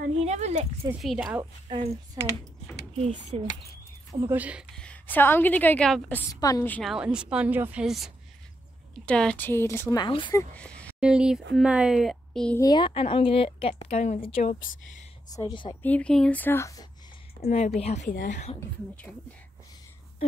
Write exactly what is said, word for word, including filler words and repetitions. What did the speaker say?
And he never licks his feet out, um, so he's silly. Oh my god. So I'm gonna go grab a sponge now and sponge off his dirty little mouth. I'm gonna leave Mo be here and I'm gonna get going with the jobs. So just like puking and stuff. And Mo will be happy there. I'll give him a treat.